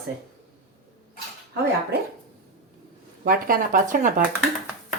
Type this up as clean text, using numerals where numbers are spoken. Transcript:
હવે આપણે વાટકાના પાછળના ભાગથી.